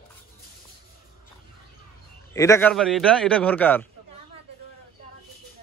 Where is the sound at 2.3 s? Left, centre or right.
Centre.